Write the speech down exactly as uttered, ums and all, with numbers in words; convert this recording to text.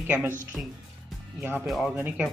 Chemistry, यहाँ पे organic.